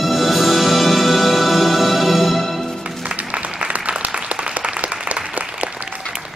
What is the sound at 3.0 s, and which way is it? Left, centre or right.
Music, right.